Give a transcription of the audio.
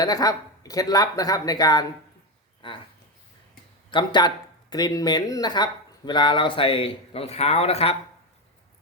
นะครับเคล็ดลับนะครับในการ กำจัดกลิ่นเหม็นนะครับ เวลาเราใส่รองเท้านะครับ